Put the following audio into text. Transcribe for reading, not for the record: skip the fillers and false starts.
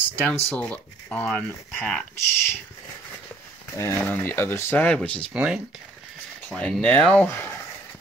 Stenciled on patch. And on the other side, which is blank. Plain. And now,